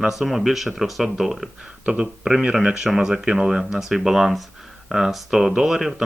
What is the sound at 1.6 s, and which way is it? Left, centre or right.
Speech, centre.